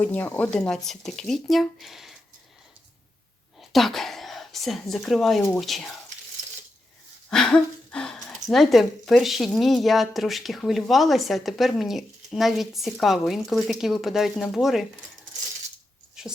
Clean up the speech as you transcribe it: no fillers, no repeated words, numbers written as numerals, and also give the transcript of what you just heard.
Сьогодні 11 квітня. Так, все, закриваю очі. Знаєте, перші дні я трошки хвилювалася, а тепер мені навіть цікаво. Інколи такі випадають набори, що